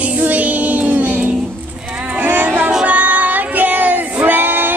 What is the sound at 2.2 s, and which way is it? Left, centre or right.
Music, right.